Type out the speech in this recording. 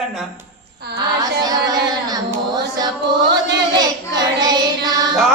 ఆశ వలన మోసపోదువెక్కడైనా.